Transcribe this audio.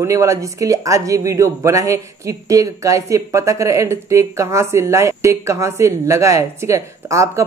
होने वाला, जिसके लिए आज ये वीडियो बना है कि टैग कैसे पता करें एंड टैग कहां से लाए, टैग कहां से लगाए, ठीक है। तो आपका